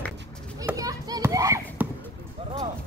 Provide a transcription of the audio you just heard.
براها.